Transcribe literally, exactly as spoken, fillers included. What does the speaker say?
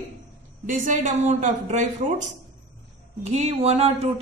Desired amount of dry fruits, ghee one or two.